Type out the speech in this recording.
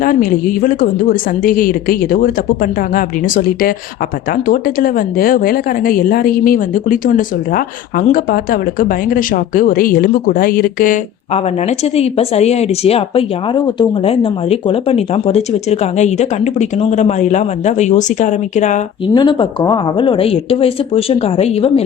எல்லார் மேலேயும் இவளுக்கு வந்து ஒரு சந்தேகம் இருக்கு, ஏதோ ஒரு தப்பு பண்றாங்க அப்படின்னு சொல்லிட்டு. அப்பதான் தோட்டத்துல வந்து வேலைக்காரங்க எல்லாரையுமே வந்து குழி தோண்ட சொல்றா. அங்க பார்த்து அவளுக்கு பயங்கர ஷாக்கு, ஒரே எலும்பு கூட இருக்கு. அவன் நினைச்சது இப்ப சரியாயிடுச்சு. அப்ப யாரோ ஒருத்தவங்களை இந்த மாதிரி கொலை பண்ணி தான் புதைச்சி வச்சிருக்காங்க, இதை கண்டுபிடிக்கணுங்கிற மாதிரிலாம் வந்து அவ யோசிக்க ஆரம்பிக்கிறா. இன்னொன்னு பக்கம் அவளோட 8 வயசு புருஷன்கார இவன் மேல